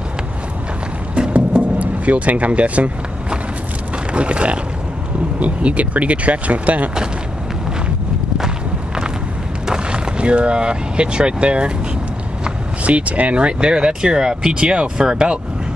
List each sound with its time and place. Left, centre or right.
1.3 s vehicle: right
4.1 s speech: right
9.7 s speech: right
12.8 s speech: right; by 15.3 s centre